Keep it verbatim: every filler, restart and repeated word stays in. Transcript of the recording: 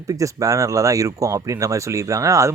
Pictures பேனரில் தான் இருக்கும் அப்படின்ற மாதிரி சொல்லியிருக்காங்க. அது.